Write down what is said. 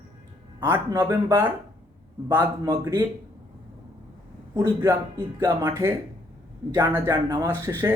৮ November বাদ মগরিব কুড়িগ্রাম ঈদগাহ মাঠে জানাজার নামাজ শেষে।